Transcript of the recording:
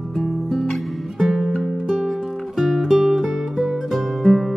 (no speech)